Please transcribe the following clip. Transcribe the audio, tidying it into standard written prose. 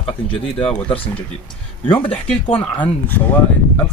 جديدة ودرس جديد. اليوم بدي أحكي لكم عن فوائد.